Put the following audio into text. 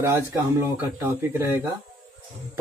आज का हम लोगों का टॉपिक रहेगा।